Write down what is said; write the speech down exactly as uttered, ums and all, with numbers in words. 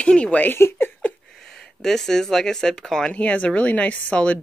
Anyway, this is, like I said, Pecan. He has a really nice solid